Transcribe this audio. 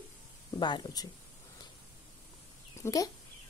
biology. Okay.